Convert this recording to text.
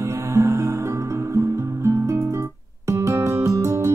Am.